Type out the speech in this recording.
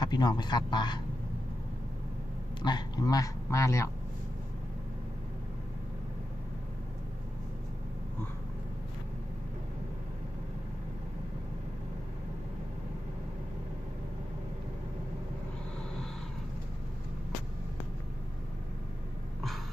พี่น้องไปคัดปลา นะเห็นมามาแล้ว